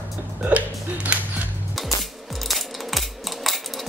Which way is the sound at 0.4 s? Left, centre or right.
Right.